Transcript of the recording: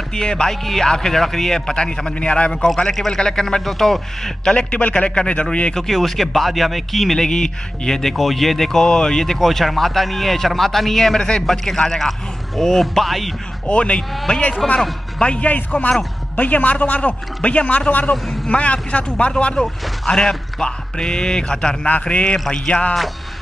है भाई की आंखें धड़क रही है, पता नहीं समझ में नहीं आ रहा है। हमको कलेक्टिबल कलेक्ट करने में दोस्तों, कलेक्टिबल कलेक्ट करने जरूरी है क्योंकि उसके बाद ही हमें की मिलेगी। ये देखो ये देखो ये देखो, शर्माता नहीं है, शर्माता नहीं है, मेरे से बच के कहा जाएगा। ओ भाई, ओ नहीं भैया इसको मारो, भैया इसको मारो, भैया मार दो मार दो, भैया मार दो मार दो, मैं आपके साथ हूँ, मार दो मार दो। अरे बाप रे खतरनाक रे भैया।